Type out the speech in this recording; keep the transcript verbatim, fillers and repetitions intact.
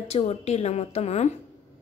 வச்சு ஒட்டிடலாம் மொத்தமாக.